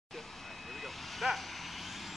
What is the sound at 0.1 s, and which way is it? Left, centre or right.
Vehicle, centre.